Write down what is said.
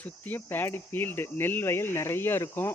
சுற்றியும் பேடி ஃபீல்டு, நெல் வயல் நிறைய இருக்கும்.